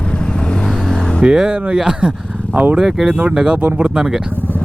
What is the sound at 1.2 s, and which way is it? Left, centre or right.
Speech, centre.